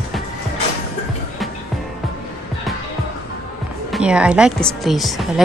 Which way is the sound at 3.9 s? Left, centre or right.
Centre.